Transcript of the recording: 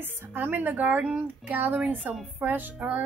I'm in the garden gathering some fresh herbs.